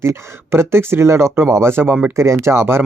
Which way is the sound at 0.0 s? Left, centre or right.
Right.